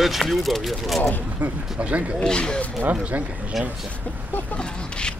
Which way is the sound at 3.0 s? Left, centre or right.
Right.